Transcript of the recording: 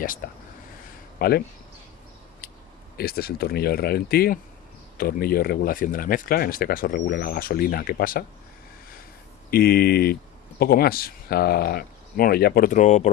Ya está, ¿vale? Este es el tornillo del ralentí, tornillo de regulación de la mezcla, en este caso regula la gasolina que pasa. Y poco más. Bueno, ya por otro